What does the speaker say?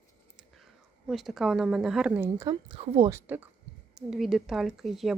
Ось така вона в мене гарненька. Хвостик, дві детальки є.